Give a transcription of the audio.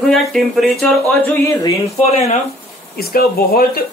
यार टेम्परेचर और जो ये रेनफॉल है ना, इसका बहुत